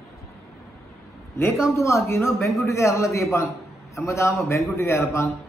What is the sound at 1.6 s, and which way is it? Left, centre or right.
A man's voice, left.